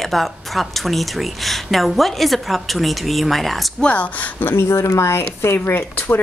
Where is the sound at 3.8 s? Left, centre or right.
Left.